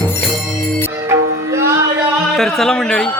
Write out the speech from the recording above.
तर चला मंडळी.